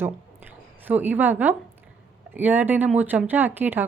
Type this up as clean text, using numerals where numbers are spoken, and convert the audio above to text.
So ಇವಾಗ 2ರಿಂದ 3 ಚಮಚ ಅಕ್ಕಿ ಹಿಟ್ಟು.